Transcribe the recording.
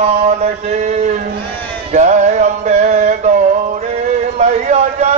Jai Ambe Gauri Maiya.